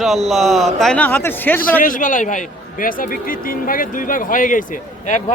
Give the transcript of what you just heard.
আল্লাহ, তাই না? হাতের শেষ বেলা। শেষ বেলায় ভাই, বেচা বিক্রি 3 ভাগে 2 ভাগ হয়ে গেছে, এক ভাগ।